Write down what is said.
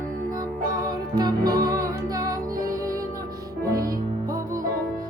Марта, Магдалина і Павло.